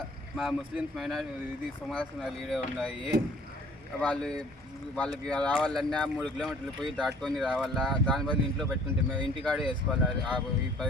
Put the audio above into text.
మా Muslims minority ఇది శ్మశానాలు ఈడే ఉన్నాయి. వాళ్ళకి రావాలన్నా 3 కిలోమీటర్లు పోయి దాటుకొని రావాలా. దాని బదులు ఇంట్లో పెట్టుకుంటే మేము ఇంటికాడే వేసుకోవాలి. ఈ.